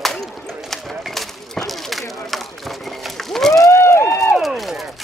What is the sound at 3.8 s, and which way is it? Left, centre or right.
Run, left.